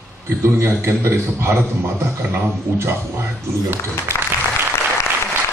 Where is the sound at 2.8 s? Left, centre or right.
Right.